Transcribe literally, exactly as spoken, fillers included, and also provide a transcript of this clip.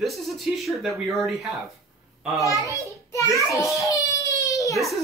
This is a t-shirt that we already have. Um, Daddy, this is, Daddy! This is.